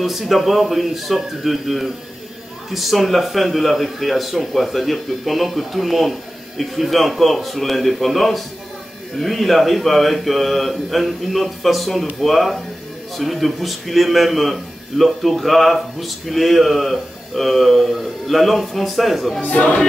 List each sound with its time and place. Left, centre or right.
0.0 s a man's voice: centre
19.5 s music: left